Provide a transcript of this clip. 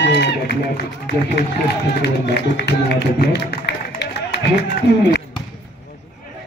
Block ಯಶಸ್ವಿ ಉತ್ತಮವಾದ block. 10.